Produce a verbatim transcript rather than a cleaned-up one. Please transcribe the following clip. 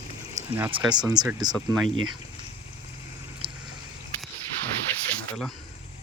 आणि आज काय सनसेट दिसत नाही आहे कॅमेराला.